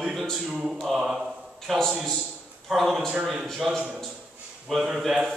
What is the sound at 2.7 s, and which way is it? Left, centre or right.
A man's voice, centre.